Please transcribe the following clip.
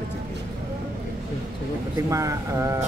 Rezeki. Yang penting mah.